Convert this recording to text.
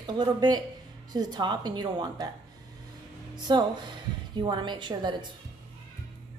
A little bit to the top, and you don't want that. So you want to make sure that it's